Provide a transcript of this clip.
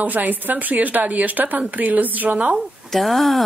Małżeństwem przyjeżdżali jeszcze pan Pril z żoną? Tak.